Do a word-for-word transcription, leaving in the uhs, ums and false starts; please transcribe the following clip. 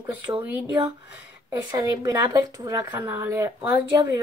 Questo video e sarebbe un'apertura canale. Oggi aprirò.